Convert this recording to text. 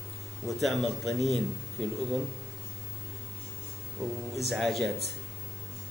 وتعمل طنين في الأذن وإزعاجات.